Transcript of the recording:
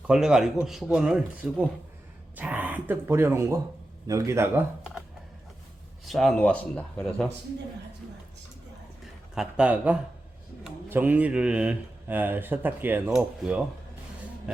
걸레가 아니고 수건을 쓰고 잔뜩 버려놓은 거 여기다가 쌓아 놓았습니다. 그래서 갔다가 정리를 세탁기에 넣었고요.